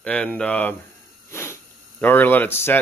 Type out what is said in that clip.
And now we're gonna let it set.